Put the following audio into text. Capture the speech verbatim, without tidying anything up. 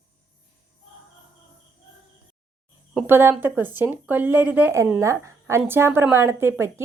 മുപ്പതാമത്തെ ക്വസ്റ്റ്യൻ, കൊല്ലരുത് എന്ന അഞ്ചാം പ്രമാണത്തെപ്പറ്റി.